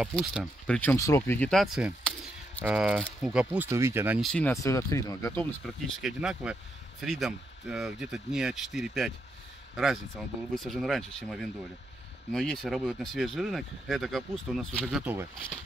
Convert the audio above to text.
Капуста, причем срок вегетации у капусты, видите, она не сильно отстает от Фридома. Готовность практически одинаковая. Фридом где-то дней 4-5 разница, он был высажен раньше, чем Авендоле. Но если работать на свежий рынок, эта капуста у нас уже готовая.